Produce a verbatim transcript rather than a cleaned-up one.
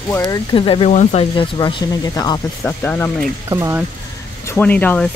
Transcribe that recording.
Work, because everyone's like just rushing to get the office stuff done. I'm like, come on, twenty dollars.